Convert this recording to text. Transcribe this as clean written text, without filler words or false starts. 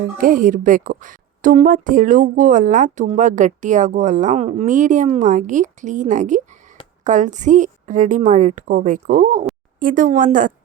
ಇರಬೇಕು. ತುಂಬ ತೆಳುಗೂ ಅಲ್ಲ, ತುಂಬ ಗಟ್ಟಿಯಾಗೂ ಅಲ್ಲ, ಮೀಡಿಯಮ್ ಆಗಿ ಕ್ಲೀನಾಗಿ ಕಲಸಿ ರೆಡಿ ಮಾಡಿಟ್ಕೋಬೇಕು. ಇದು ಒಂದು.